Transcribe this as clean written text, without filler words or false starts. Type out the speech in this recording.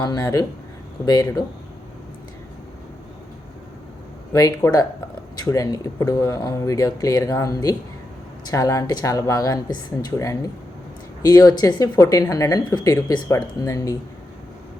ఉన్నారు కుబేరుడు. వెయిట్ కూడా చూడండి, ఇప్పుడు వీడియో క్లియర్గా ఉంది. చాలా అంటే చాలా బాగా అనిపిస్తుంది చూడండి. ఇది వచ్చేసి 1450 రూపీస్ పడుతుందండి.